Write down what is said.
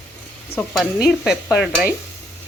So paneer pepper dry.